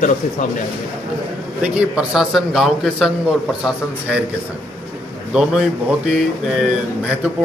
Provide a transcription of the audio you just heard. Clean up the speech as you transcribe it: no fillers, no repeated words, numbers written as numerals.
तरफ से सामने आई है। देखिए, प्रशासन गांव के संग और प्रशासन शहर के संग दोनों ही बहुत ही महत्वपूर्ण।